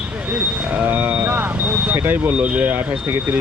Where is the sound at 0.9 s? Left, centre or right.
Right.